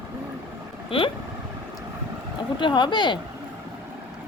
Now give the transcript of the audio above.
হুম, ফুটে হবে।